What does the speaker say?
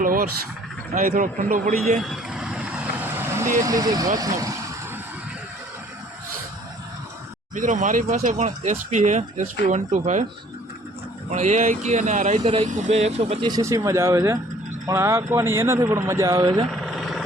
વર્ષ આ એ થોડોક ઠંડો પડી જાય. ઠંડી એટલી છે કે વાત ન. મિત્રો, મારી પાસે પણ એસપી છે, SP 125, પણ એ આઈકી અને આ રાઈડર આઈકું બે 125 સીસીમાં જ આવે છે, પણ આ હાંકવાની એનાથી પણ મજા આવે છે.